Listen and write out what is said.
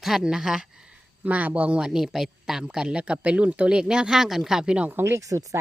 ท่านนะคะ มาบองวดนี้ไปตามกันแล้วก็ไปรุ่นตัวเลขแนวทางกันค่ะ พี่น้องของเลขสุดส